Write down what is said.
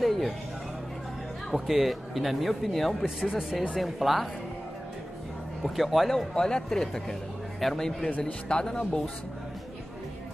Porque, e na minha opinião, precisa ser exemplar. Porque olha a treta, cara. Era uma empresa listada na bolsa.